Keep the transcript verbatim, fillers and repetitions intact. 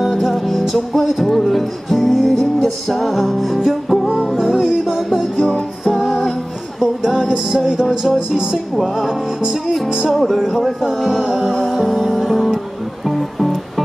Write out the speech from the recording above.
他，終歸土裏雨點一灑，陽光裏萬物融化，望那日世代再次升華，千秋裏開花。